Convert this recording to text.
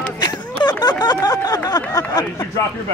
Did you drop your bag?